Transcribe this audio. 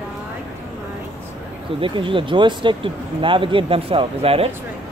Right, turn right. So they can use a joystick to navigate themselves, is that it? That's right.